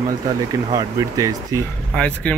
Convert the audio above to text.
था लेकिन heart beat तेज़ थी। Ice cream.